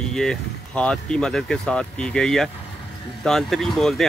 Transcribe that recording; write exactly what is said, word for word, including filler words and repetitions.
ये हाथ की मदद के साथ की गई है। दांतरी बोलते हैं।